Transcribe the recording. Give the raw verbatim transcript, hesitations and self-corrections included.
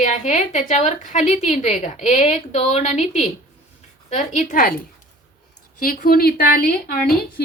आहे, त्याच्यावर खाली तीन रेघा, एक, दोन आणि तीन. तर इथं आली ही खूण, इथं आली आणि ही.